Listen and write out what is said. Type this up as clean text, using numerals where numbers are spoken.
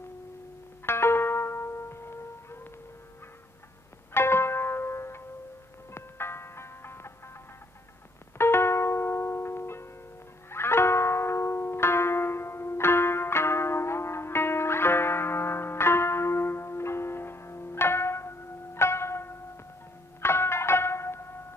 (no speech)